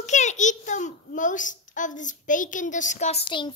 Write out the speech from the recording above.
Who can eat the most of this bacon disgusting?